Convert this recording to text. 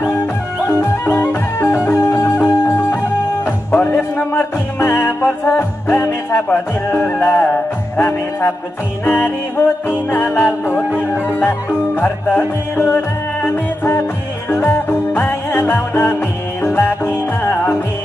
प्रदेश number 3 मा पर्छ रामेछाप जिल्ला, रामेछापको चिनारी हो तिन लालको किल्ला। घर त मेरो रामेछाप जिल्ला, माया लाउन मिल्ला किन।